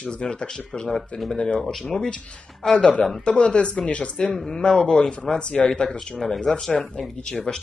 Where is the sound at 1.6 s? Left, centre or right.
Centre.